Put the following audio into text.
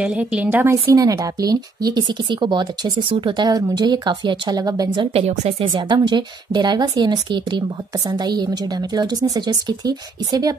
Jail है clindamycin and एडाप्लिन। ये किसी किसी को बहुत अच्छे से सूट होता है और मुझे ये काफ़ी अच्छा लगा। बेंजोइल पेरोक्साइड से ज़्यादा मुझे डेराइवा CMS की ये क्रीम बहुत पसंद आई। ये मुझे डर्मेटोलॉजिस्ट ने सजेस्ट की थी। इसे भी आप